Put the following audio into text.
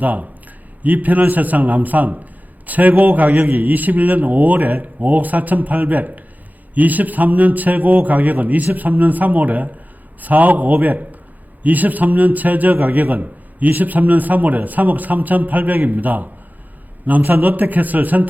이편한 세상 남산 최고 가격이 21년 5월에 5억 4,800, 23년 최고 가격은 23년 3월에 4억 500, 23년 최저 가격은 23년 3월에 3억 3,800입니다. 남산 롯데캐슬.